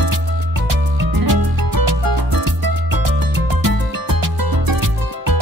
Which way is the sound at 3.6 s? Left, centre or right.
Right.